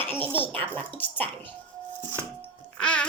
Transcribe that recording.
Tane değil abla, iki tane.